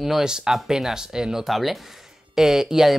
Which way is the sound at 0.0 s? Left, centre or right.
Centre.